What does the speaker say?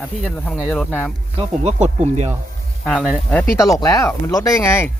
อ่ะพี่จะทำไงจะลดน้ำ ก็ผมก็กดปุ่มเดียว อะไรเนี่ยเอ้ยพี่ตลกแล้วมันลดได้ยังไง